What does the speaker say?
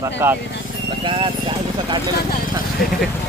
प्रकाश. प्रकाश काय कसं काढलेलं.